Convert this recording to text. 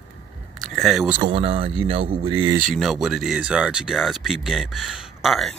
Hey, what's going on? You know who it is. You know what it is. All right, you guys, peep game. All right.